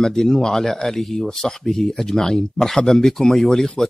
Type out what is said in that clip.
وعلى آله وصحبه أجمعين. مرحبا بكم أيها الإخوة.